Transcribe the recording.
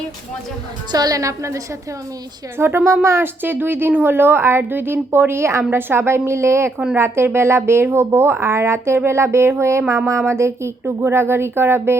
চলেন আপনাদের সাথে আমি শেয়ার। ছোট মামা আসছে 2 দিন হলো, আর 2 দিন পরই আমরা সবাই মিলে এখন রাতের বেলা বের হব। আর রাতের বেলা বের হয়ে মামা আমাদেরকে একটু ঘোরাঘুরি করাবে।